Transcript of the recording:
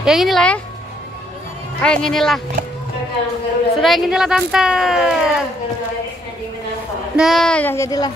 Yang inilah ya. Ayo yang inilah. Sudah yang inilah, Tante. Nah, ya jadilah.